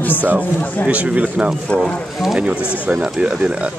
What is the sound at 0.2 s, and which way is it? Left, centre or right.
Speech, right.